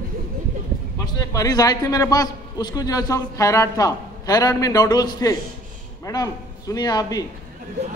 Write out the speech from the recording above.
परसों एक मरीज आए थे मेरे पास, उसको जो है सो थायराइड था, थायराइड में नोडुल्स थे। मैडम सुनिए आप भी।